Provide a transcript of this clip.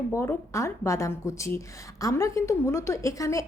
বরফ আর বাদাম কুচি। আমরা কিন্তু মূলত এখানে